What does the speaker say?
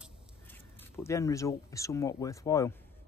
But the end result is somewhat worthwhile.